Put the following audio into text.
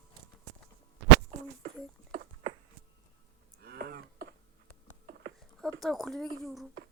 O yüzden. Hatta kulübe gidiyorum.